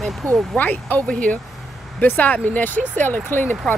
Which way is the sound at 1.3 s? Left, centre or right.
Centre.